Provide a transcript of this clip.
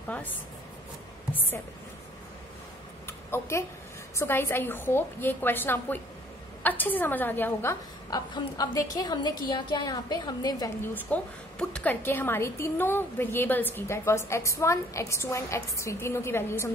Pass 7। Okay, so guys I hope ये question आपको अच्छे से समझ आ गया होगा। अब देखें हमने किया क्या, यहाँ पे हमने वैल्यूज को पुट करके हमारी तीनों वेरिएबल्स की, that was x1, x2 and x3, तीनों की वैल्यूज।